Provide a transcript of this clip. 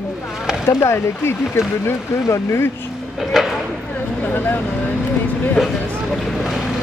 Dem, der har allergi, de kan begynde at nyse. Der har lavet noget isoleret deres.